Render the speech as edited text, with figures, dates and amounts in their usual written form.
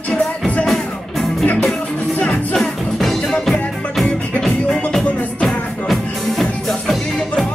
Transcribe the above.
Як вірус несе це, нам Германів, які у минуле не страшно.